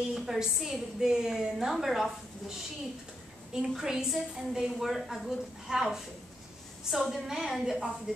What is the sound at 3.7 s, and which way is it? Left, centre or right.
A woman's voice, centre.